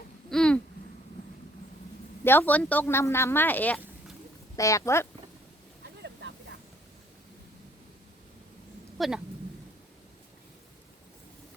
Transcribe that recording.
เดี๋ยวฝนตกนำนำมาเอะ แตกเบิด พุ่นน่ะ